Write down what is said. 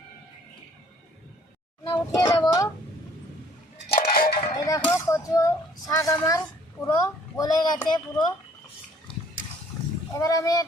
না উঠিয়ে দেবো। এই দেখো কচু শাক আমার পুরো গলে গেছে পুরো। এবার আমি।